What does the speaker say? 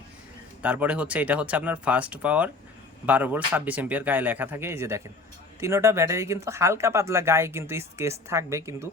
তারপরে হচ্ছে এটা হচ্ছে আপনার ফার্স্ট পাওয়ার 12 ভোল্ট 26 এম্পিয়ার গায়ে লেখা থাকে। এই যে দেখেন, তিনোটা ব্যাটারি কিন্তু হালকা পাতলা গায়ে কিন্তু স্কেচ থাকবে, কিন্তু।